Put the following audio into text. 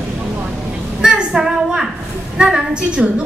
咱沙拉瓦，咱人这阵。